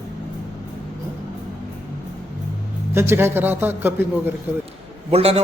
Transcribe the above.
त्यांचे काय करा आता, कपिंग वगैरे करा. बुलढाणा.